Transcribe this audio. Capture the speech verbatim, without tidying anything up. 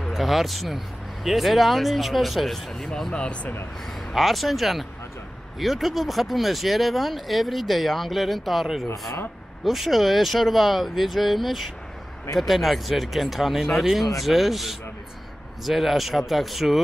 Կհարցնեմ։ Ձեր անունը ինչպես էր։ Իմ անունը Արսեն է։ Արսեն ջան, YouTube-ում խփում ես Երևան Everyday անգլերեն տառերով։ Ահա։ Ու վսյո, այսօրվա վիդեոյի մեջ կտենաք ձեր կենդանիներին, ձեզ, ձեր աշխատակցու։